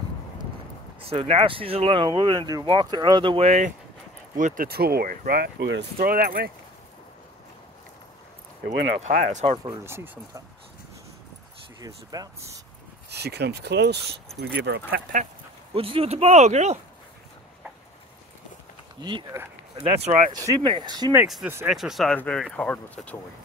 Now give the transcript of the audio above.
So now she's alone. We're going to do walk the other way with the toy, right? We're going to throw that way. It went up high. It's hard for her to see sometimes. She hears the bounce. She comes close. We give her a pat, pat. What'd you do with the ball, girl? Yeah, that's right. She makes this exercise very hard with the toy.